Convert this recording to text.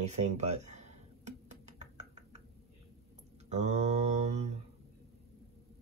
Anything, but.